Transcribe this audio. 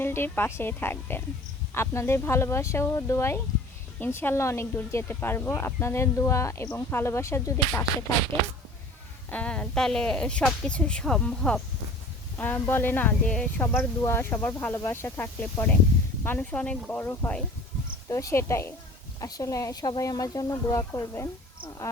চ্যানেলটির পাশেই থাকবেন। আপনাদের ভালোবাসা ও দোয়াই ইনশাল্লাহ অনেক দূর যেতে পারবো। আপনাদের দোয়া এবং ভালোবাসা যদি পাশে থাকে তাহলে সব কিছু সম্ভব। বলে না যে সবার দোয়া সবার ভালোবাসা থাকলে পরে মানুষ অনেক বড় হয়, তো সেটাই আসলে। সবাই আমার জন্য দোয়া করবেন।